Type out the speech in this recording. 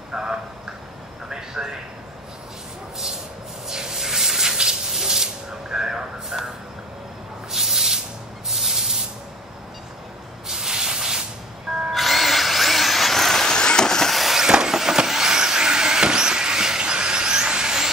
Let me see. Okay, on the tone.